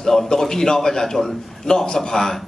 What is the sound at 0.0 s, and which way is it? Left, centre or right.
A man's voice, centre.